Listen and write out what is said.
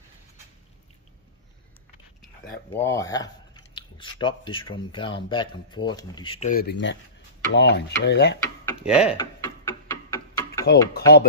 That wire will stop this from going back and forth and disturbing that line. See that? Yeah. It's called cob.